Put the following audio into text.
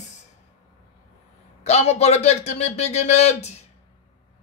Come protect me, Pignet.